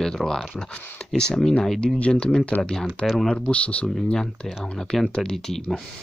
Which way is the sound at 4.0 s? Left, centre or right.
Centre.